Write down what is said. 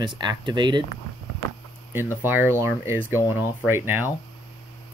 Is activated, and the fire alarm is going off right now.